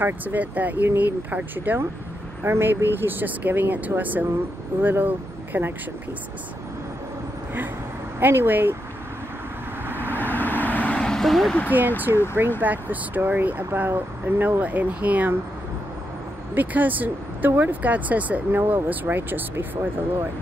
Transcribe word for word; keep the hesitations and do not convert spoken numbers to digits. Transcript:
Parts of it that you need and parts you don't. Or maybe he's just giving it to us in little connection pieces. Anyway, the Lord began to bring back the story about Noah and Ham, because the Word of God says that Noah was righteous before the Lord.